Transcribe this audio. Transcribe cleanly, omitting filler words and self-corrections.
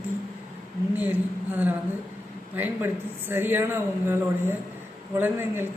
முன்னேறி அதில் வந்து பயன்படுத்தி சரியான உங்களுடைய குழந்தைங்களுக்கு.